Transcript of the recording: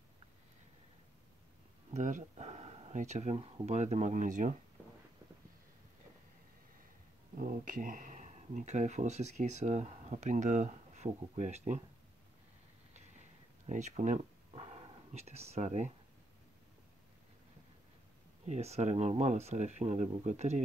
Dar aici avem o bară de magneziu. Ok, din care folosesc ei să aprindă focul cu ea, știi? Aici punem niște sare. E sare normală, sare fină de bucătărie.